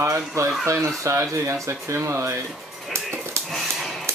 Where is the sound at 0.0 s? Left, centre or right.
Right.